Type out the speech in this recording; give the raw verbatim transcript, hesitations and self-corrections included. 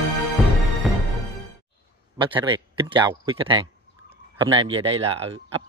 Bất động sản Việt kính chào quý khách hàng. Hôm nay em về đây là ở ấp.